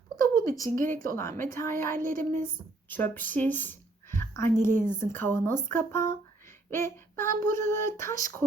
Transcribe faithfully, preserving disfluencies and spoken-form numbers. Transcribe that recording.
Bu davul için gerekli olan materyallerimiz çöp şiş, annelerinizin kavanoz kapağı ve ben buralara taş koydum.